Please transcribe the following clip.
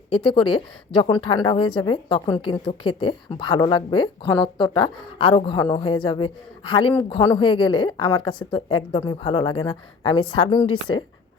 এতে করে যখন ঠান্ডা হয়ে যাবে তখন কিন্তু খেতে ভালো লাগবে, ঘনত্বটা আরও ঘন হয়ে যাবে। হালিম ঘন হয়ে গেলে আমার কাছে তো একদমই ভালো লাগে না। আমি সার্ভিং ডিশে।